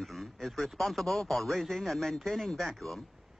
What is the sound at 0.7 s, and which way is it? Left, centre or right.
Speech, centre.